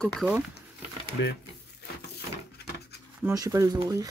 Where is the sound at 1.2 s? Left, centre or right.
Left.